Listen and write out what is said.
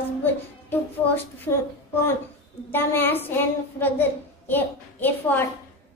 To postpone the match and further effort.